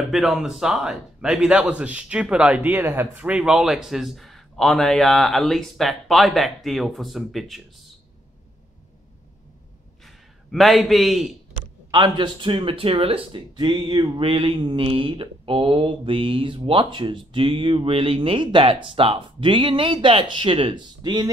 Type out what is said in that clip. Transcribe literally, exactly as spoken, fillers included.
A bit on the side. Maybe that was a stupid idea to have three Rolexes on a, uh, a leaseback buyback deal for some bitches. Maybe I'm just too materialistic. Do you really need all these watches? Do you really need that stuff? Do you need that shitters? Do you need